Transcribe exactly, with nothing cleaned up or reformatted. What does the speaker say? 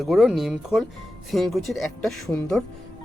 গুঁড়ো, নিমখোল, শিংকুচির একটা সুন্দর।